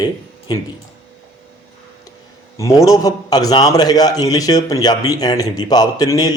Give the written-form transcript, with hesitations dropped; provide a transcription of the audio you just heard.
Hindi. Mode of exam ਰਹੇਗਾ English, Punjabi and Hindi, بھاو تنے۔